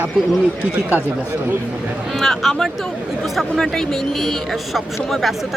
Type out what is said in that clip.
আপু এমনি কি কি কাজে ব্যস্ত? আমার তো উপস্থাপনাটাই মেইনলি সবসময় ব্যস্ততা।